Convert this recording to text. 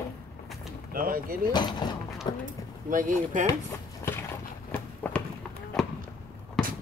No? Am I getting it? You might get your parents?